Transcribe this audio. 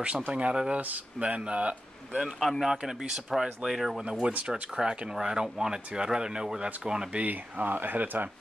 Or something out of this, then I'm not going to be surprised later when the wood starts cracking where I don't want it to. I'd rather know where that's going to be ahead of time.